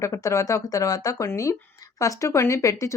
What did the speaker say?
ఒకటి తర్వాత ఒక తర్వాత కొన్ని ఫస్ట్ కొన్ని పెట్టి.